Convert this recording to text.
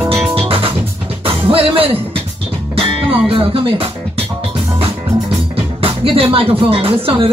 Wait a minute. Come on, girl, come here. Get that microphone. Let's turn it